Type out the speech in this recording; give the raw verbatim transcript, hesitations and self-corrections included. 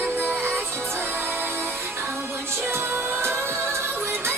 날 알게 돼. I want you.